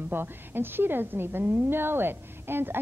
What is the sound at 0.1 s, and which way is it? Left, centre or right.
A woman's voice, right.